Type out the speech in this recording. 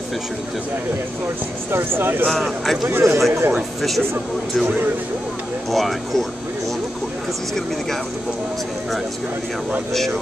Fisher to do it? I really like Corey Fisher to do it on the court, because he's going to be the guy with the ball in his hands. Right. He's going to be the guy running the show.